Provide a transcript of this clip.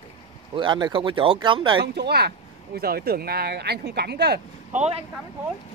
Ui, anh này không có chỗ cắm đây. Không chỗ à? Ui giời, tưởng là anh không cắm cơ. Thôi anh cắm thôi.